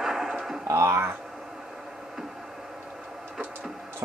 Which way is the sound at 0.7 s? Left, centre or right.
Right.